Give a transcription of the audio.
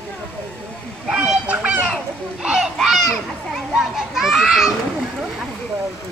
Hacia adelante.